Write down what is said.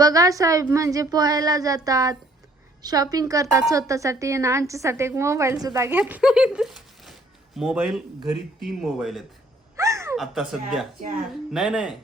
बघा साहेब, म्हणजे पोहायला जातात, शॉपिंग करतात स्वतःसाठी आणि आमच्यासाठी एक मोबाईल सुद्धा घेत नाहीत. मोबाईल घरी तीन मोबाईल आहेत आता सध्या. नाही नाही.